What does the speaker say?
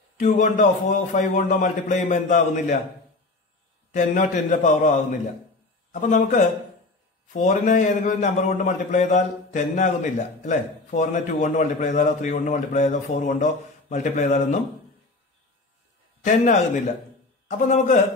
2 കൊണ്ടോ 4 5 കൊണ്ടോ മൾട്ടിപ്ലൈ ചെയ്യുമ്പോൾ എന്താവുന്നില്ല? 10ഓ 10-ന്റെ പവറോ ആകുന്നില്ല. അപ്പൊ നമുക്ക് 4-നെ ഏതെങ്കിലും നമ്പർ കൊണ്ട് മൾട്ടിപ്ലൈ ചെയ്താൽ 10 ആകുന്നില്ല, അല്ലേ? 4-നെ 2 കൊണ്ട് മൾട്ടിപ്ലൈ ചെയ്താലോ 3 കൊണ്ട് മൾട്ടിപ്ലൈ ചെയ്താലോ 4 കൊണ്ടോ മൾട്ടിപ്ലൈ ചെയ്താലൊന്നും 10 ആകുന്നില്ല. അപ്പൊ നമുക്ക്